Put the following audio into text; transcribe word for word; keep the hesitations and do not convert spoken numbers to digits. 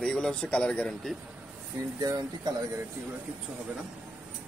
এগুলো হচ্ছে colour guarantee, print guarantee, colour guarantee, এগুলো কিচ্ছু হবে না।